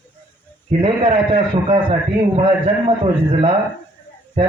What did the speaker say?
की लेकराच्या सुखासाठी उभा जन्म तो झिजला. त्या.